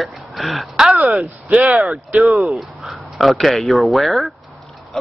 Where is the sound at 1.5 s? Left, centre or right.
Right.